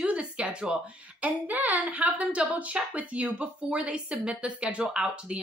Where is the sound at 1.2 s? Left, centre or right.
Right.